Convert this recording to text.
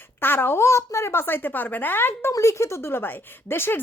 তারাও আপনারে বাঁচাইতে পারবে না, একদম লিখিত দুলাভাই। দেশের।